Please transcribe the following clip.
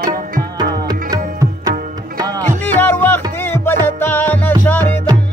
کنی ہر وقت بلتا نشاری دم۔